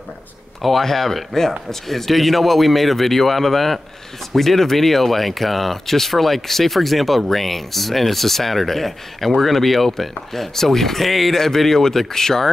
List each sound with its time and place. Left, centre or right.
0.6 s speech: centre